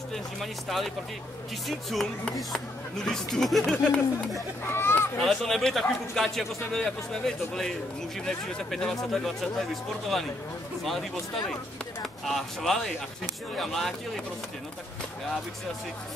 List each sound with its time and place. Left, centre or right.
0.1 s a man's voice: centre
3.7 s speech: centre
4.6 s speech: left
5.2 s a man's voice: centre